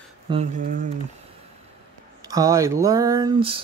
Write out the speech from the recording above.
I learns.